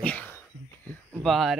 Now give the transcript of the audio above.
बाहर।